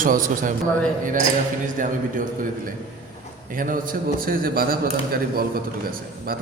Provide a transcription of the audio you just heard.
সহজ করছে। এরা ফিনিশ দিয়ে আমি ভিডিও অফ করে দিলে। এখানে হচ্ছে বলছে যে বাধা প্রদানকারী বল কতটুকু আছে, বাধা।